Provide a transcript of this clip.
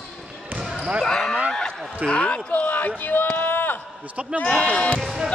Maar, op Theo. Is dat mijn.